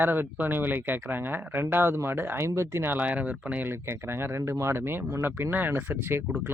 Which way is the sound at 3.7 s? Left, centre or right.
Right.